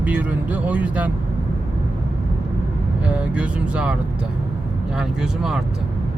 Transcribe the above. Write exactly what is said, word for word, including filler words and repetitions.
Bir üründü. O yüzden e, gözümüzü ağrıttı. Yani gözümü ağrıttı.